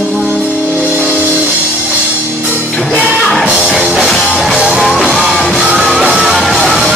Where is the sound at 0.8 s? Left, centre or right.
Right.